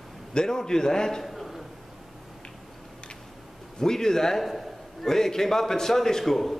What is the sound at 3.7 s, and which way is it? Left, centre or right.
A man's voice, centre.